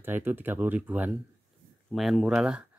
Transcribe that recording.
Harga itu 30 ribuan, lumayan murah lah.